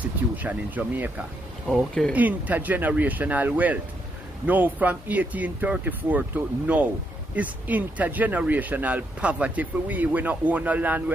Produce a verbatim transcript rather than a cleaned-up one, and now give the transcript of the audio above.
Institution in Jamaica. Okay. Intergenerational wealth. Now from eighteen thirty-four to now is intergenerational poverty for we. We not own no land. We